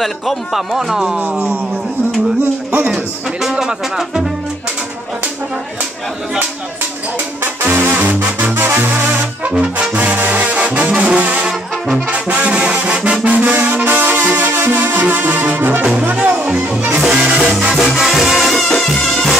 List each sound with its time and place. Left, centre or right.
0.0 s speech: centre
1.1 s speech: right
2.9 s speech: centre
7.6 s music: right
9.5 s brass instrument: right
13.6 s music: right
15.8 s music: right
16.1 s music: right
17.0 s music: centre